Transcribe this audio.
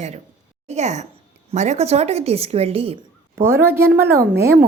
పైగా మరొక చోటకు తీసుకువెళ్ళి పూర్వజన్మలో మేము